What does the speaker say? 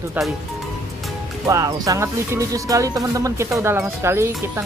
Itu tadi. Wow, sangat lucu-lucu sekali teman-teman. Kita udah lama sekali kita